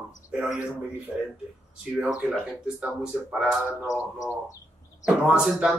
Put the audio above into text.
Pero ahí es muy diferente. Sí veo que la gente está muy separada, no hacen tanto.